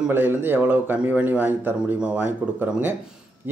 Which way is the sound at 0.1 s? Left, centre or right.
Right.